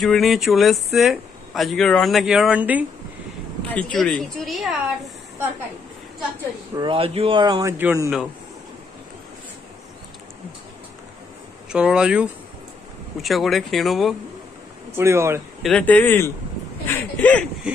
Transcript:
খিচুড়ি নিয়ে চলে এসছে। আজকে রান্না কি আর আন্টি? খিচুড়ি। খিচুড়ি আর তরকারি চচ্চড়ি। রাজু আর আমার জন্য। চলো রাজু, উঁচা করে খেয়ে নেবো। ওরে বাবা, এটা টেবিল।